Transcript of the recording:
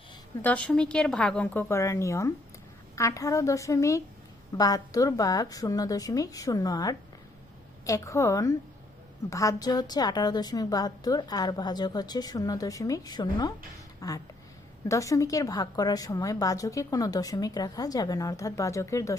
দশমিকের ভাগ অঙ্ক করার নিয়ম: 18.72 ভাগ 0.08। এখন ভাজ্য হচ্ছে 18.72 আর ভাজক হচ্ছে 0.08। দশমিকের ভাগ করার সময় ভাজকে কোনো দশমিক রাখা যাবে না, অর্থাৎ ভাজকের।